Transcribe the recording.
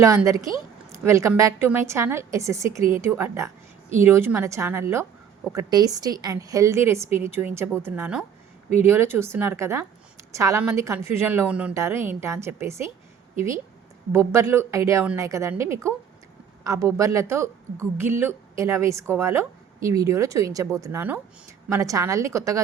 Hello అందరికీ, welcome back to my channel SSC creative Adda. ఈరోజు మన ఛానల్లో ఒక tasty and healthy రెసిపీని చూపించబోతున్నాను. వీడియోలో చూస్తున్నారు కదా, చాలామంది కన్ఫ్యూజన్లో ఉండి ఉంటారు ఏంటా అని చెప్పేసి. ఇవి బొబ్బర్లు ఐడియా ఉన్నాయి కదండి మీకు. ఆ బొబ్బర్లతో గుగ్గిళ్ళు ఎలా వేసుకోవాలో ఈ వీడియోలో చూపించబోతున్నాను. మన ఛానల్ని కొత్తగా